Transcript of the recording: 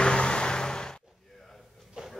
Yeah.